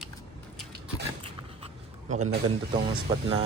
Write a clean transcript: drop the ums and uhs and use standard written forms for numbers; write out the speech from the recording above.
Maganda-ganda tong spot na.